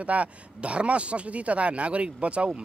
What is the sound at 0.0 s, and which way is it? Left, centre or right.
Speech, right.